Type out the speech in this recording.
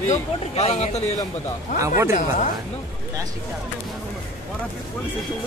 காலங்காத்தால 7:50. போட்டிருக்கு பாருங்க.